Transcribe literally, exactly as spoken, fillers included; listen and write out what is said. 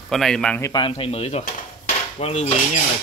Con này màng HEPA em thay mới rồi. Quang lưu ý nhé là.